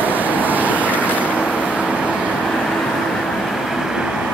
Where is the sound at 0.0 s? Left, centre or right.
Right.